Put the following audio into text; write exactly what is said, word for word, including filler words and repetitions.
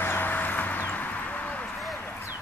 You don't understand that.